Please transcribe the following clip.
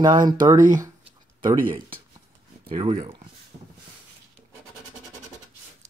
9, 30, 38. Here we go.